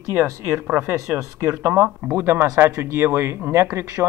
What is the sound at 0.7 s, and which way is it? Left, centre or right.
Speech, right.